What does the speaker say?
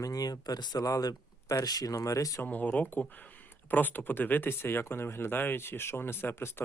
Мені пересилали перші номери сьомого року, просто подивитися, як вони виглядають і що вони себе представляють.